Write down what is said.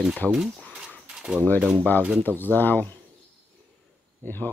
Truyền thống của người đồng bào dân tộc Dao. Họ.